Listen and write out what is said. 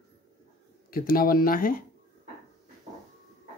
कितना बनना है?